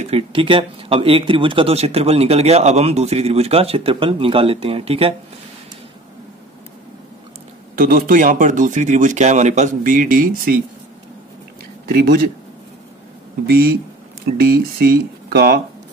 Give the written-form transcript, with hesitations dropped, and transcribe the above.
Feet. ठीक है, अब एक त्रिभुज का तो क्षेत्रफल निकल गया, अब हम दूसरी त्रिभुज का क्षेत्रफल निकाल लेते हैं। ठीक है, तो दोस्तों यहाँ पर दूसरी त्रिभुज क्या है हमारे पास, BDC। त्रिभुज BDC का